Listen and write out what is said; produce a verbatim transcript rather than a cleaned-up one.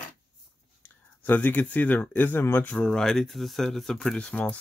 So as you can see, there isn't much variety to the set. It's a pretty small